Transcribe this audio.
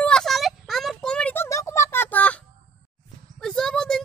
ସାଲେ, ଆମର କମେଡି ତ ଦେଖବା କଥା। ସବୁଦିନ।